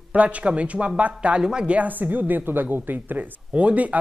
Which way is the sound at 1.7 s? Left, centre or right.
Right.